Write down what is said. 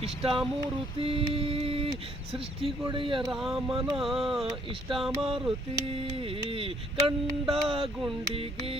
ಇಷ್ಟಾಮೂರುತಿ ಸೃಷ್ಟಿಗೊಡೆಯ ರಾಮನ ಇಷ್ಟಾಮಾರುತಿ ಕಂಡ ಗುಂಡಿಗೆ.